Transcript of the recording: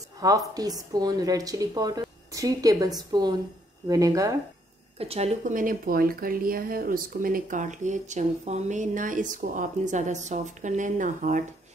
Half teaspoon red chilli powder, 3 tablespoon vinegar. कचालू को मैंने बॉईल कर लिया है और उसको मैंने काट लिया है चंक फॉर्म में। ना इसको आपने ज़्यादा सॉफ्ट करना है ना हार्ड।